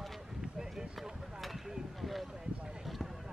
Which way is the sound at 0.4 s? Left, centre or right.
Centre.